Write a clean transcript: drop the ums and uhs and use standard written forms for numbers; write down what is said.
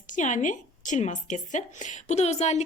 Yani kil maskesi. Bu da özellikle